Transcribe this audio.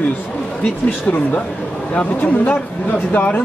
Bitmiş durumda. Ya bütün bunlar iktidarın.